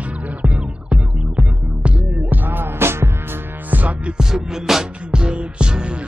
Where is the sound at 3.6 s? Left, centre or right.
Right.